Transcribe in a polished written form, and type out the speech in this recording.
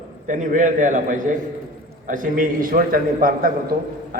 त्यांनी वेळ द्यायला पाहिजे, अशी मी ईश्वरचरणी प्रार्थना करतो.